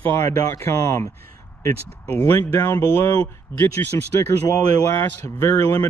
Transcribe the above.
Fi.com. It's linked down below. Get you some stickers while they last. Very limited.